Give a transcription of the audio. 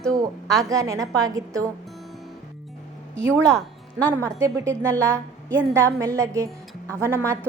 ಆಗ ನೆನಪಾಗಿತ್ತು. ಇವಳಾ, ನಾನು ಮರ್ತೇ ಬಿಟ್ಟಿದ್ನಲ್ಲ ಎಂದ ಮೆಲ್ಲಗೆ. ಅವನ ಮಾತು.